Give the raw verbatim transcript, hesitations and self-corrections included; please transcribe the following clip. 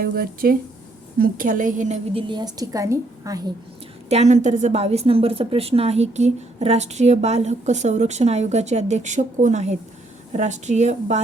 आयोगाचे मुख्यालय हे नवी दिल्ली याच ठिकाणी आहे. त्यानंतरचा बावीस नंबरचा प्रश्न आहे की राष्ट्रीय बाल हक्क संरक्षण आयोगाचे अध्यक्ष कोण आहेत? राष्ट्रीय बाल.